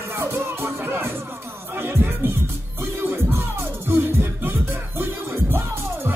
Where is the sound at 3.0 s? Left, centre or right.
Right.